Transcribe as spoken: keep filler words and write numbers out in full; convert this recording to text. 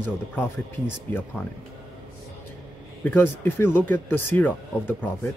Of the Prophet, peace be upon him. Because if we look at the seerah of the Prophet,